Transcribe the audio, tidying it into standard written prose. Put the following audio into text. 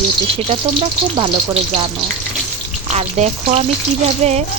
সেটা তোমরা খুব ভালো করে জানো। আর দেখো আমি কিভাবে।